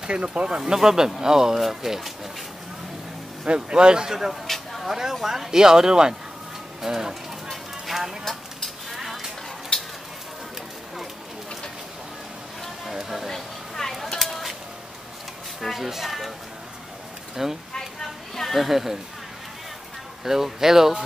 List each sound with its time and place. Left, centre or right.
0.0 s a man's voice: right
0.6 s speech: centre
3.4 s a man's voice: right
4.3 s a sound: centre
5.2 s speech: centre
7.8 s music: centre
8.3 s vehicle: centre
8.9 s a sound: centre
9.7 s a sound: left
12.9 s music: centre
13.3 s a sound: centre
15.7 s speech: centre
17.4 s speech: centre
20.2 s speech: centre